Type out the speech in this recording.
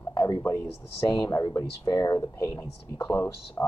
Everybody is the same. Everybody's fair. The pay needs to be close.